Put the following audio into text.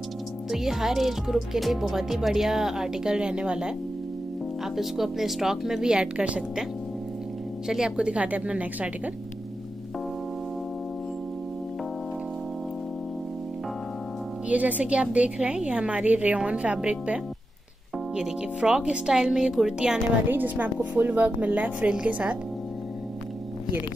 तो ये हर age group के लिए बहुत ही बढ़िया आर्टिकल रहने वाला है। आप इसको अपने स्टॉक में भी ऐड कर सकते हैं। चलिए आपको दिखाते हैं अपना नेक्स्ट आर्टिकल। ये जैसे कि आप देख रहे हैं, ये हमारी रेयॉन फैब्रिक पे है। ये देखिए फ्रॉक स्टाइल में ये कुर्ती आने वाली है जिसमें आपको फुल वर्क मिल रहा है फ्रिल के साथ। ये देखिए।